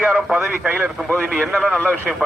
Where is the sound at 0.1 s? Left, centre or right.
Centre.